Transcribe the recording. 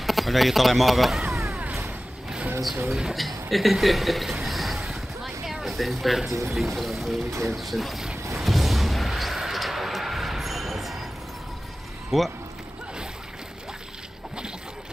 Olha aí o telemóvel. Ah, sorry. Eu tenho perto do bico lá meu amigo é 200. Boa.